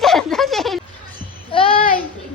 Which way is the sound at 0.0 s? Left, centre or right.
Centre.